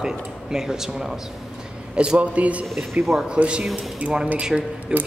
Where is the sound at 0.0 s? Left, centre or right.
Centre.